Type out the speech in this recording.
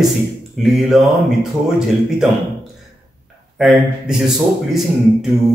Leela Mitho Jalpitam. And this is so pleasing to